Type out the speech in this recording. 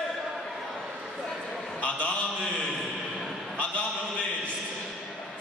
Adame! Adame, unde ești?